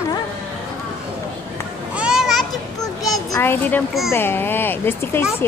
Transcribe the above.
I didn't put back. The sticker is here.